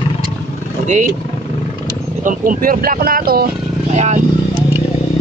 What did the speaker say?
Okay? Itong pong pure black na to, ayan.